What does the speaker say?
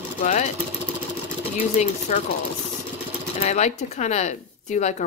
but using circles. And I like to kind of do like a